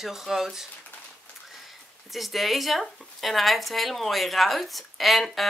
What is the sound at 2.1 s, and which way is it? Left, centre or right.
Speech, centre.